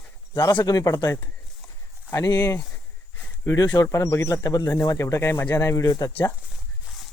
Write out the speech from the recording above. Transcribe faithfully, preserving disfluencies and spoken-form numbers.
जरासं कमी पडतायत. आणि व्हिडिओ शेवटपर्यंत बघितला त्याबद्दल धन्यवाद. एवढं काही मजा नाही व्हिडिओ आजच्या.